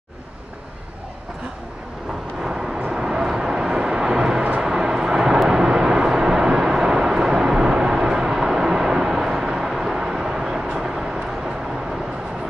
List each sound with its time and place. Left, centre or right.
2.4 s vehicle: centre